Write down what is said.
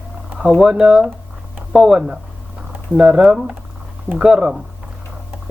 ಹವನ, ಪವನ, ನರಂ, ಗರಂ.